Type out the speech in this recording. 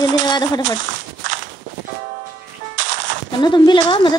जल्दी लगा दो फटाफट। तन्नू तुम भी लगाओ, मदद।